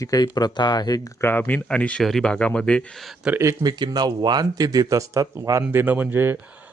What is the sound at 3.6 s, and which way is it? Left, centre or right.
Speech, right.